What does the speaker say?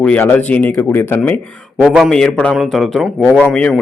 அலர்ஜியை நீக்கக்கூடிய தன்மை, ஒவ்வாமை ஏற்படாமலும் தடுத்துரும். ஒவ்வாமையை.